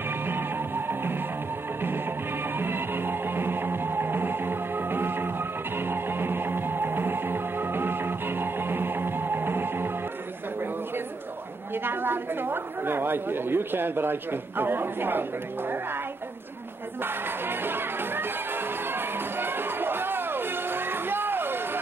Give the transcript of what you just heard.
He doesn't talk. You're not allowed to talk? No, you can, but I can't. Oh, okay. All right.